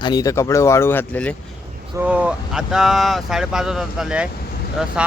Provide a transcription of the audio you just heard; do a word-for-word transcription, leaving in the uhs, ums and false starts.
आणि इथं कपडे वाळू घातलेले. सो आता साडेपाच वाजत आले आहे, तर सहा.